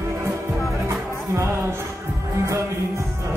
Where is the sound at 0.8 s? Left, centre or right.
Right.